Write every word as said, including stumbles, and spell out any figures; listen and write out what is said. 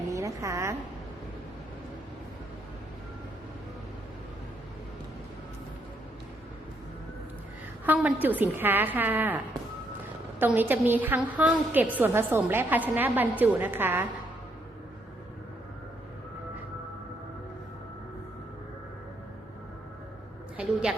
นี้นะคะ ห้องบรรจุสินค้าค่ะ ตรงนี้จะมีทั้งห้องเก็บส่วนผสมและภาชนะบรรจุนะคะ ให้ดูจาก